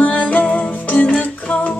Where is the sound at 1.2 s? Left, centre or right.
Left.